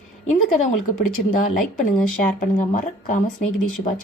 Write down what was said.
இந்த கதை உங்களுக்கு பிடிச்சிருந்தா லைக் பண்ணுங்க, ஷேர் பண்ணுங்க. மறக்காம சிநேகிதி சுபா.